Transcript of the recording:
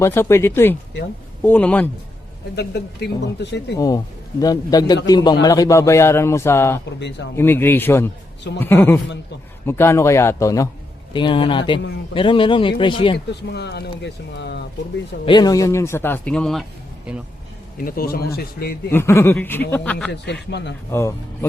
Bansa pwede to eh. Yan. Oo naman. Ay, dagdag timbang to sa ito eh. Oo. Dagdag timbang, malaki babayaran mo sa probinsya mo. Immigration. So magkano naman to? Magkano kaya to, no? Tingnan nga natin. Meron, may presyo yan. To sa mga ano guys, sa mga probinsya. Ayun, oh, yun sa taas. Tingnan mo nga. Ayun, oh. Inutusan mo si lady. Ginawa mo yung salesman ah. Oh.